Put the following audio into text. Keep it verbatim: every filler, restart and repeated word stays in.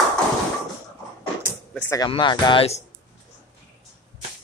Looks like I'm not, guys.